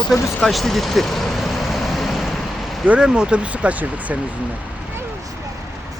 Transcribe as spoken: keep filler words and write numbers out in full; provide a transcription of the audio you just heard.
Otobüs kaçtı gitti. Görüyor musun, otobüsü kaçırdık senin yüzünden. Hangisi?